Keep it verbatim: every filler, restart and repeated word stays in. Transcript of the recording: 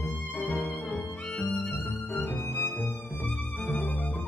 (no speech)